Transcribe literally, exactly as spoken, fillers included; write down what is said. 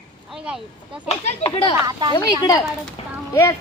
अरे गाईज, कसं तिकडं. आता आम्ही इकडं. पाडत आहोत.